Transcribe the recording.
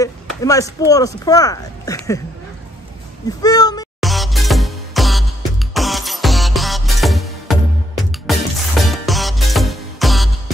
It might spoil the surprise. You feel me?